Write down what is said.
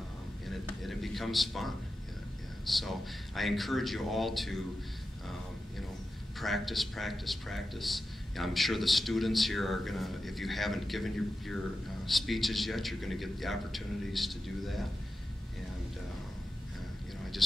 And it becomes fun. Yeah. So I encourage you all to practice, practice, practice. I'm sure the students here are gonna, if you haven't given your speeches yet, you're gonna get the opportunities to do that. And I just